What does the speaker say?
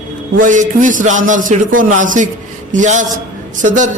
व 21, राहणार सिडको, नाशिक यास सदर.